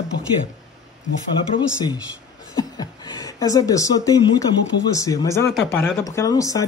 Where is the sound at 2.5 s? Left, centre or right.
Centre.